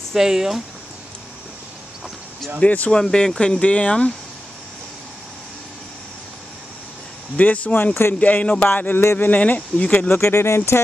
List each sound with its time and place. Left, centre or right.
0.1 s speech: centre
2.6 s speech: left
2.9 s speech: centre
7.3 s speech: left
7.9 s speech: left
8.2 s speech: left
9.3 s speech: left
9.8 s speech: centre
10.2 s speech: left